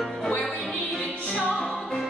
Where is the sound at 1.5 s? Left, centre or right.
Centre.